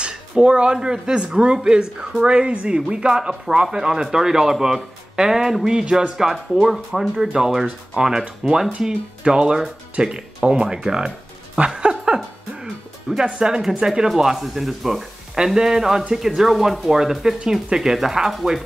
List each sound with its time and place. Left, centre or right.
0.0 s speech: centre
6.3 s speech: centre
11.5 s music: centre
13.2 s speech: centre
13.6 s speech: centre